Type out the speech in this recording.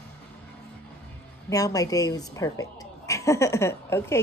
Now my day was perfect. Okay.